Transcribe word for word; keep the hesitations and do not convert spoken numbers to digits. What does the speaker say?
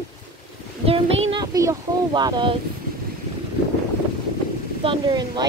There may not be a whole lot of thunder and lightning.